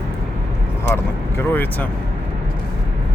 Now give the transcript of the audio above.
Гарно керується.